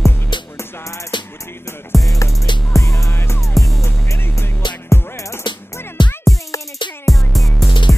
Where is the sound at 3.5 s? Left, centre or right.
Centre.